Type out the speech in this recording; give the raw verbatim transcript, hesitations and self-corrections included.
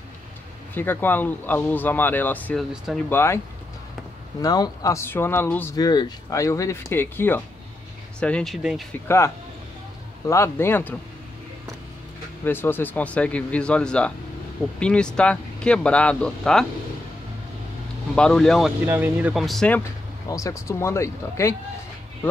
Fica com a luz amarela acesa do standby, não aciona a luz verde. Aí eu verifiquei aqui, ó, se a gente identificar lá dentro, ver se vocês conseguem visualizar, o pino está quebrado, ó, tá? Um barulhão aqui na avenida como sempre, vão se acostumando aí, tá ok?